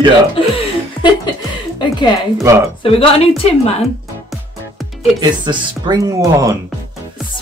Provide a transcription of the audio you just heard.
Yeah. Okay. Right. So we got a new Tin Man. It's the spring one.